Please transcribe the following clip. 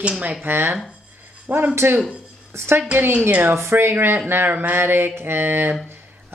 My pan. I want them to start getting, you know, fragrant and aromatic and